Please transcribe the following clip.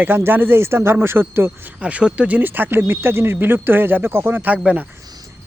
কারণ জানে যে ইসলাম ধর্ম সত্য, আর সত্য জিনিস থাকলে মিথ্যা জিনিস বিলুপ্ত হয়ে যাবে, কখনো থাকবে না।